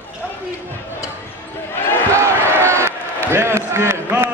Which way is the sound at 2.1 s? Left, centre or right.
Right.